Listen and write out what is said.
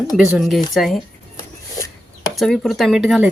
भिजून घ्यायचं आहे. चवीपुरता मीठ घालायचं.